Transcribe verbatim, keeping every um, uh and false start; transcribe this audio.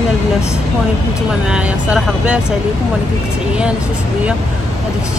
البنات. المهم نتوما معايا، صراحة غبرت عليكم ولكن كنت عيانه شي شوية هذاك.